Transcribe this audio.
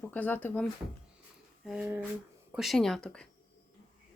Показати вам кошеняток.